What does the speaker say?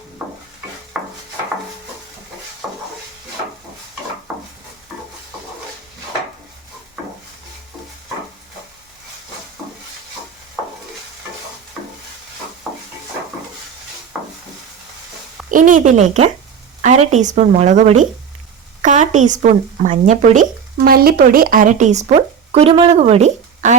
ഇനി ഇതിലേക്ക് 1/2 ടീസ്പൂൺ മുളക് പൊടി, 1/4 ടീസ്പൂൺ മഞ്ഞൾപ്പൊടി, മല്ലിപ്പൊടി 1/2 ടീസ്പൂൺ, കുരുമുളക് പൊടി.